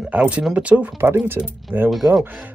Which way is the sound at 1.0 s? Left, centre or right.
Right.